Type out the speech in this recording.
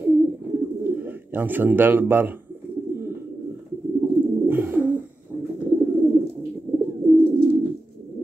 Jansen Delbar.